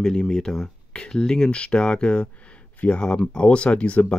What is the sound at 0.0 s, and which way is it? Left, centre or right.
Speech, centre.